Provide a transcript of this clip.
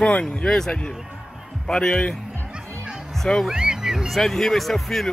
Clone, e aí, Zé de Ribas? Parei aí. Seu Zé de Ribas, seu filho.